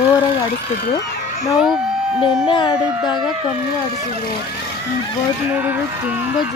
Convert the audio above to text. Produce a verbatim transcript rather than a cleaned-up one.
ಜೋರಾಗಿ ಆಡಿಸ್ತಿದ್ರು. ನಾವು ನಿನ್ನೆ ಆಡಿದ್ದಾಗ ಕಮ್ಮಿ ಆಡಿಸಿದ್ರು, ಇವತ್ತು ನೋಡಿದ್ರೆ ತುಂಬ.